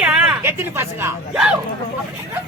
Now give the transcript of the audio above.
எத்தனை பசங்க?